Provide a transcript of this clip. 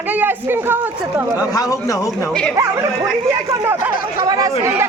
আগেই আইসক্রিম খাওয়া হচ্ছে তো আবার। খা হোক না, হোক না, হোক। আমাদের ঘড়ি নিয়ে এখনো, তারপর সবার আইসক্রিম।